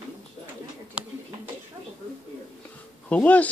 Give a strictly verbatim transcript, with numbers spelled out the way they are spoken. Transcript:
Who was?